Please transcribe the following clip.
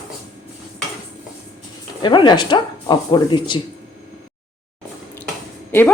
এবার গ্যাসটা অফ করে দিচ্ছি। এবার।